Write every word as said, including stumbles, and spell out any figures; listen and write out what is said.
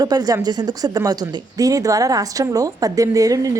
రూపాయలు జమ చేసేందుకు సిద్ధమవుతుంది. దీని ద్వారా రాష్ట్రంలో పద్దెనిమిది ఏళ్ళు.